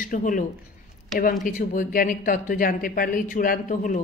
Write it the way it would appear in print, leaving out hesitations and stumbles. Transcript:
হলো এবং কিছু বৈজ্ঞানিক তত্ত্ব জানতে পারলেই চূড়ান্ত হলো।